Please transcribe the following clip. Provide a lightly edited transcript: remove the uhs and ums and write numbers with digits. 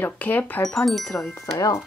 이렇게 발판이 들어있어요.